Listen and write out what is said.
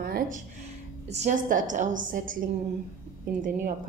Much. It's just that I was settling in the new apartment.